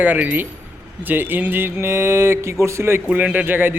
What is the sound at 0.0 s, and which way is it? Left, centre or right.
A man's voice, centre.